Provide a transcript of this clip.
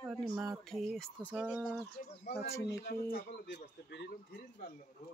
अनि माथि यस्तो छ छिमेकी।